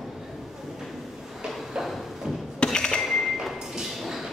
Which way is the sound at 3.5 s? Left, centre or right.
Centre.